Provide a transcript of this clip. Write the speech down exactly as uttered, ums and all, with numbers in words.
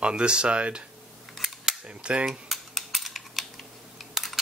On this side, same thing.